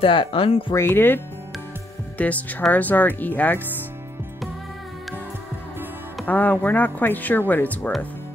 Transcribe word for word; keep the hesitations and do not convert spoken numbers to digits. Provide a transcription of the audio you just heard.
That ungraded, this Charizard E X, uh, we're not quite sure what it's worth.